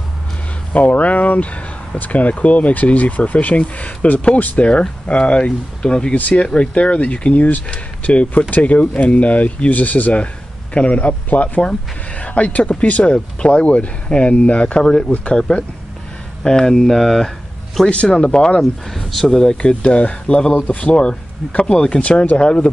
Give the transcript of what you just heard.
All around. That's kind of cool, makes it easy for fishing. There's a post there, I don't know if you can see it right there, that you can use to take out and use this as a kind of an up platform. I took a piece of plywood and covered it with carpet and placed it on the bottom so that I could level out the floor. A couple of the concerns I had with the